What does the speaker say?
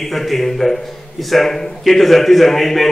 5 évben. Hiszen 2014-ben